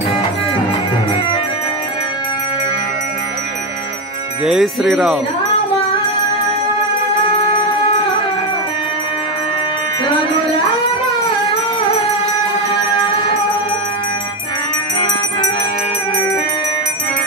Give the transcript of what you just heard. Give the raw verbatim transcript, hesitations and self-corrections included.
Jai Sriram. Rama.